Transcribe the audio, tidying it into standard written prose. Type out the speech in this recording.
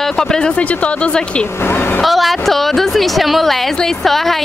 com a presença de todos aqui. Olá a todos, me chamo Leslie, sou a rainha.